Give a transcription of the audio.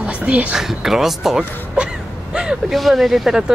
Кровосток. Улюблений літературний.